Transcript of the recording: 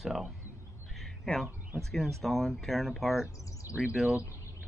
So, you know, let's get installing, tearing apart, rebuild.